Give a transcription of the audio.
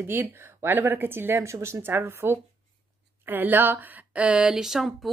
جديد. وعلى بركة الله نمشيو باش نتعرفوا على les shampoings.